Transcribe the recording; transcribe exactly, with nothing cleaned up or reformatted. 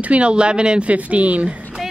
Between eleven and fifteen.